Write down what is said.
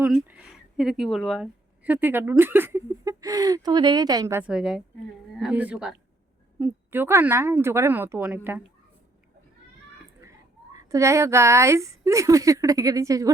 সেটা কি বলবো আর, সত্যি কার্টুন তোকে দেখেই টাইম পাস হয়ে যায়। জোকার। জোকার না, জোকারের মতো অনেকটা। তো যাই হোক গাইস, ভিডিওটা এখানেই শেষ।